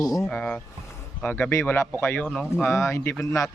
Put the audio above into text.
Gabi wala po kayo, no? Hindi po natin.